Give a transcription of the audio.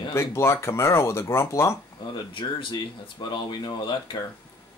Big block Camaro with a grump lump. Out of Jersey. That's about all we know of that car.